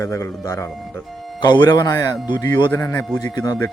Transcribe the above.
ധാരാളമുണ്ട്. കൗരവനായ ദുര്യോധനനെ പൂജിക്കുന്ന.